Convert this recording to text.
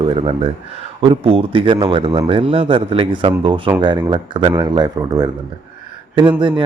വരുന്നുണ്ട്, ഒരു പൂർത്തീകരണം വരുന്നുണ്ട്, എല്ലാ തരത്തിലേക്ക് സന്തോഷവും കാര്യങ്ങളൊക്കെ തന്നെ നിങ്ങളുടെ ലൈഫിലോട്ട് വരുന്നുണ്ട്. പിന്നെ എന്ത് തന്നെയാണ്?